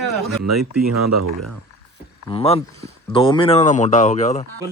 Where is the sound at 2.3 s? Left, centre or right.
Centre.